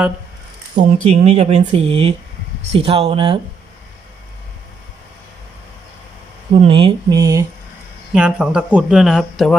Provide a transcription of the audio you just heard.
องค์จริงนี่จะเป็นสีเทานะครับ รุ่นนี้มี งานฝังตะกรุดด้วยนะครับ แต่ว่า